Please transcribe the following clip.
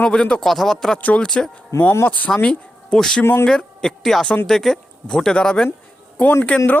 পর্যন্ত কথাবার্তা চলছে। মোহাম্মদ শামি পশ্চিমবঙ্গের একটি আসন থেকে ভোটে দাঁড়াবেন। কোন কেন্দ্র?